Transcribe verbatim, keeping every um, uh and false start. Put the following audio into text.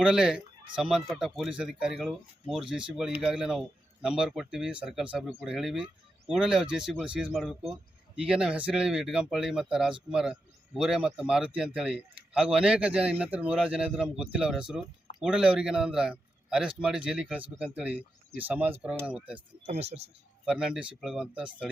ಕೂಡಲೇ ಸಂಬಂಧಪಟ್ಟ ಪೊಲೀಸ್ ಅಧಿಕಾರಿಗಳು ಮೂರು ಜೆ ಸಿ ಬಿಗಳು ಈಗಾಗಲೇ ನಾವು ನಂಬರ್ ಕೊಟ್ಟಿವಿ, ಸರ್ಕಲ್ ಸಾಹೇಬ್ರಿಗೆ ಕೂಡ ಹೇಳಿವಿ. ಕೂಡಲೇ ಅವ್ರು ಜೆ ಸಿ ಬಿಗಳು ಸೀಸ್ ಮಾಡಬೇಕು. ಈಗ ನಾವು ಹೆಸರು ಹೇಳಿವಿ, ಇಟ್ಗಂಪಳ್ಳಿ ಮತ್ತು ರಾಜ್ಕುಮಾರ್ ಬೋರೆ ಮತ್ತು ಮಾರುತಿ ಅಂತೇಳಿ, ಹಾಗೂ ಅನೇಕ ಜನ ಇನ್ನತ್ರ ನೂರಾರು ಜನ ಇದ್ರು, ನಮ್ಗೆ ಗೊತ್ತಿಲ್ಲ ಅವ್ರ ಹೆಸರು. ಕೂಡಲೇ ಅವರಿಗೆ ಏನಂದ್ರೆ ಅರೆಸ್ಟ್ ಮಾಡಿ ಜೈಲಿಗೆ ಕಳಿಸ್ಬೇಕಂತೇಳಿ ಈ ಸಮಾಜ ಪರವಾಗಿ ನಾನು ಒತ್ತಾಯಿಸ್ತೀನಿ. ತಮ್ಮ ಹೆಸರು ಸರ್? ಫರ್ನಾಂಡಿಸ್ ಶಿಪ್ಳಗ ಅಂತ ಸ್ಥಳೀಯ.